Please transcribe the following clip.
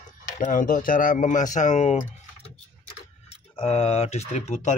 Nah, untuk cara memasang distributor.